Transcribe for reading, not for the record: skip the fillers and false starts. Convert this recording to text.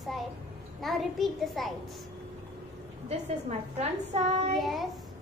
Side. Now repeat the sides. This is my front side. Yes.